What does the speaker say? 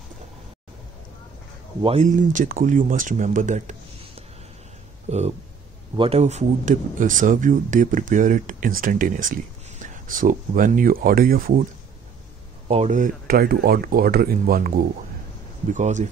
While in Chitkul, you must remember that whatever food they serve you, they prepare it instantaneously. So when you order your food, try to order in one go, because if